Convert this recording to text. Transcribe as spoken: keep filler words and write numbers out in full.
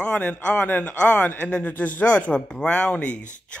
On and on and on. And then the desserts were brownies,